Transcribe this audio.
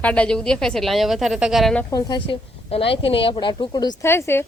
ખાડા જેવું દેખાય છે, એટલે અહીંયા વધારે તગારા નાખવાનું થશે. અને અહીંથી નહીં આપણે આ ટુકડું જ થાય છે.